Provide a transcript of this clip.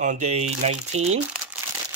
On day 19.